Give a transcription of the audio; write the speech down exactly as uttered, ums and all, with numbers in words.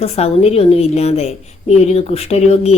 സൗന്ദര്യമൊന്നുമില്ലാതെ നീ ഒരു കുഷ്ഠരോഗി.